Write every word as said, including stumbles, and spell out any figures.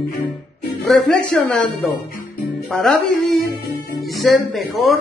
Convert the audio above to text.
Reflexionando para vivir y ser mejor.